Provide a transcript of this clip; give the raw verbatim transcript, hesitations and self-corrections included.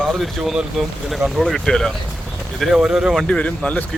Car തിരിച്ചു പോകുന്നതിലൊന്നും ഇതിന്റെ control കിട്ടുകയില്ല. എതിരെ ഓരോരോ വണ്ടി വരും, നല്ല.